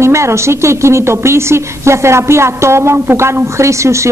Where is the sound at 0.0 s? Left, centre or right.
Right.